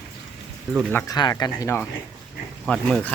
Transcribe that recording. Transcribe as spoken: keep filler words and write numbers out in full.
ลุ้นราคากันพี่น้อง ฮอดมื้อ